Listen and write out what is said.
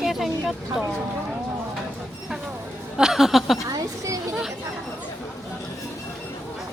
생겼다. 아이스크림이니까.